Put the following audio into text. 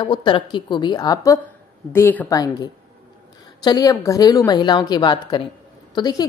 वो तरक्की को भी आप देख पाएंगे। चलिए अब घरेलू महिलाओं की बात करें तो देखिए,